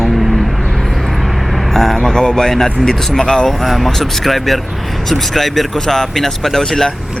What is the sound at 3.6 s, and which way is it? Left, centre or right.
Speech, centre.